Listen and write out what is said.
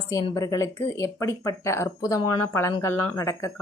என்பர்களுக்கு எப்படிப்பட்ட அற்புதமான பலன்கள்லாம் நடக்க.